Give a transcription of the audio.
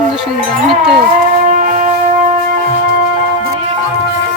সুন্দর সুন্দর মিতু।